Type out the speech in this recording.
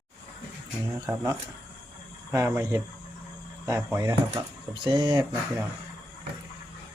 นี่นะครับเนาะ พามาเห็ด ลาบหอยนะครับเนาะแซ่บๆนะพี่น้อง